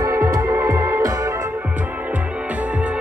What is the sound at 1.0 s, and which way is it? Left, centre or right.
Organ, right.